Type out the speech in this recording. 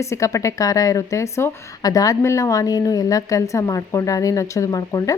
ಸಿಕ್ಕಾಪಟ್ಟೆ ಖಾರ ಇರುತ್ತೆ. ಸೊ ಅದಾದಮೇಲೆ ನಾವು ಆನಿಯನ್ನು ಎಲ್ಲ ಕೆಲಸ ಮಾಡಿಕೊಂಡ್ರೆ, ಆನಿಯನ್ ಹಚ್ಚೋದು ಮಾಡಿಕೊಂಡ್ರೆ.